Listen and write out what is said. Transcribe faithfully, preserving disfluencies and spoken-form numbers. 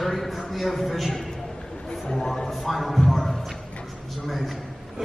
Very clear vision for the final product, which was amazing.